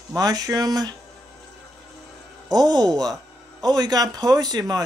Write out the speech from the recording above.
Mushroom. Oh! Oh, we got potion mushroom.